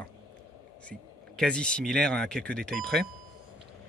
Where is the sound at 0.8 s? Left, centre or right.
Centre.